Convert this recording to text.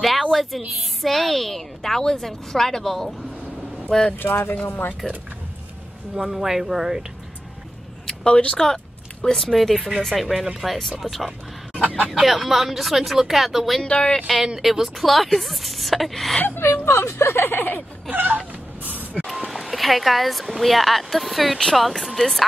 That was insane. That was incredible. We're driving on like a one-way road. But we just got this smoothie from this like random place at the top. Yeah, Mum just went to look out the window and it was closed, so we popped it. Okay guys, we are at the food trucks. This